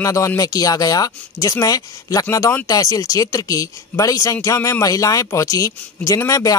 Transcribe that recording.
लखनादौन में किया गया, जिसमें लखनादौन तहसील क्षेत्र की बड़ी संख्या में महिलाएं पहुंची, जिनमें